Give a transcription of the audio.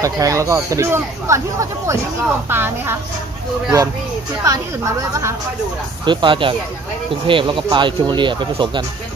ตะแคงแล้วก็กระดิก รวมก่อนที่เขาจะป่วยนี่มีรวมปลาไหมคะ รวม ซื้อปลาที่อื่นมาด้วยปะคะ ซื้อปลาจากกรุงเทพแล้วก็ปลาจากชลบุรีไปผสมกัน